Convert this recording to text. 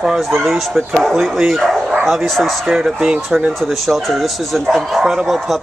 Far as the leash, but completely obviously scared of being turned into the shelter. This is an incredible puppy.